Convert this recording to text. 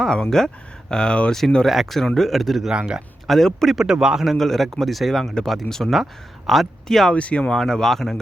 அவங்க ஒரு சின்ன ஒரு ஆக்ஷன் ஒன்று எடுத்துருக்குறாங்க. அது எப்படிப்பட்ட வாகனங்கள் இறக்குமதி செய்வாங்கன்னு பார்த்தீங்கன்னு சொன்னால், அத்தியாவசியமான வாகனங்கள்.